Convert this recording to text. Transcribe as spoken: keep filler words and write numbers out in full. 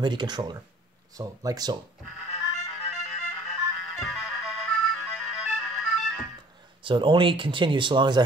MIDI controller. So like so. So it only continues so long as I